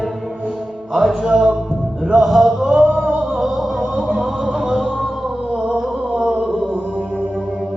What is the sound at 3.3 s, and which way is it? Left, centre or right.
Music, centre.